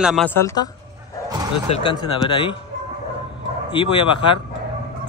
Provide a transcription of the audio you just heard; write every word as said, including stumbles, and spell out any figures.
La más alta, no se alcancen a ver ahí. Y voy a bajar.